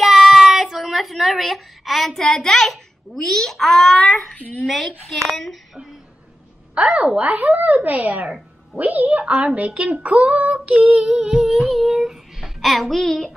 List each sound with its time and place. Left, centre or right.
0.0 s child singing: centre
4.7 s speech: centre
6.7 s a woman's voice: centre
11.1 s speech: centre